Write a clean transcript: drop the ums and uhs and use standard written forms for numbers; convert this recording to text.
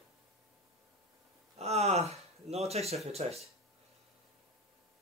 A, no cześć szefie, cześć.